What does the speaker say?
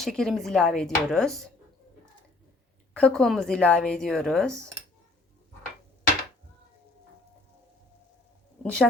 Şekerimizi ilave ediyoruz. Kakaomuzu ilave ediyoruz.